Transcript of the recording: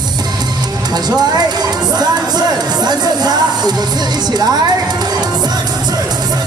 喊出来，三正三正他，五个字一起来。